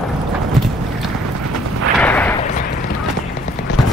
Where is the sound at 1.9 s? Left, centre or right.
Centre.